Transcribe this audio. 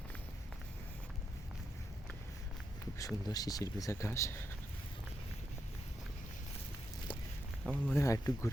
খুব সুন্দর শিশির ভেজা ঘাস। আমার মনে হয় একটু ঘুরে।